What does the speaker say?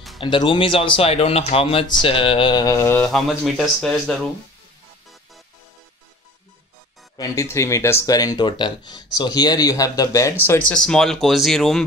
And the room is also, I don't know how much meter square is the room. 23 meters square in total. So here you have the bed. So it's a small cozy room.